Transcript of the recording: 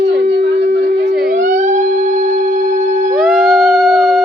উঠছে।